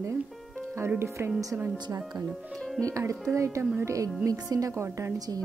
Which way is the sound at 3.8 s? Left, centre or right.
Right.